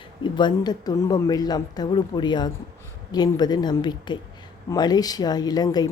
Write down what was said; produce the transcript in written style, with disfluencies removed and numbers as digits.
வந்த துன்பம் எல்லாம் தவிடுபொடியாகும் என்பது நம்பிக்கை. மலேசியா, இலங்கை.